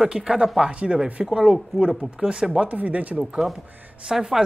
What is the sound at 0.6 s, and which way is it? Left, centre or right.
Speech, right.